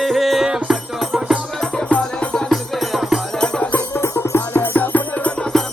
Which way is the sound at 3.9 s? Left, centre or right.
Left.